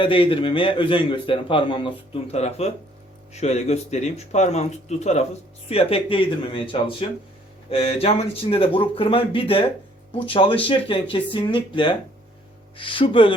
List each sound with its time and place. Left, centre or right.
0.0 s a man's voice: left